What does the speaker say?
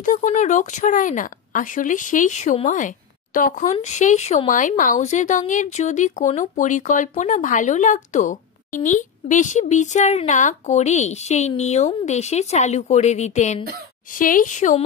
তো কোনো রোগ ছড়ায় না। আসলে সেই সময় মাও জেদংয়ের যদি কোনো পরিকল্পনা ভালো লাগতো, তিনি বেশি বিচার না করেই সেই নিয়ম দেশে চালু করে দিতেন। সেই সময়।